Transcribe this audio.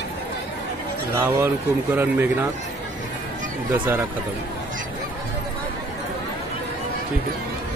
रावण, कुंभकर्ण, मेघनाथ, दशहरा खत्म। ठीक है।